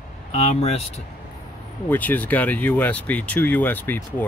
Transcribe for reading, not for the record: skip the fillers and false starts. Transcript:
Armrest, which has got a USB, two USB ports.